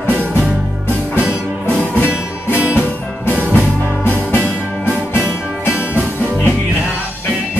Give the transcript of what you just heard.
You can hop back.